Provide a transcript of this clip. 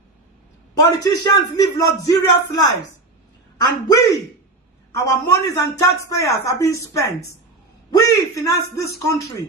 Politicians live luxurious lives. And we, our monies and taxpayers are being spent. We finance this country.